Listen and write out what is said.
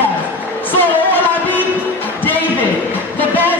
So Owolabi David, the best.